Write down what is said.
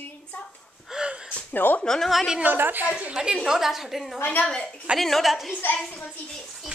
Up. No, I didn't know that. I didn't know that. I didn't know I know it. I didn't know that. He saw everything on TV.